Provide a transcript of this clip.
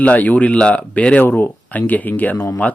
ಇವರಿಲ್ಲ, ಬೇರೆಯವರು ಹಂಗೆ ಹಿಂಗೆ ಅನ್ನುವ ಮಾತು.